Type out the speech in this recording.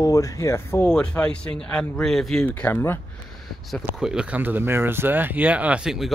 Forward facing and rear view camera. Let's have a quick look under the mirrors there. Yeah, I think we've